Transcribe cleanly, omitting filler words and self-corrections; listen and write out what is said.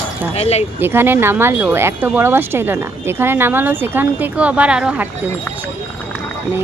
যেখানে নামালো, এক তো বড় বাসটা এলো না, যেখানে নামালো সেখান থেকেও আবার আরও হাঁটতে হচ্ছে। মানে।